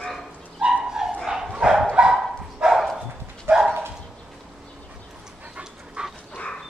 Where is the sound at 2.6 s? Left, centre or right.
Centre.